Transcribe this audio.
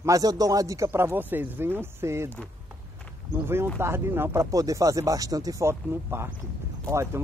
Mas eu dou uma dica para vocês, venham cedo. Não venham tarde não, para poder fazer bastante foto no parque. Olha, tem um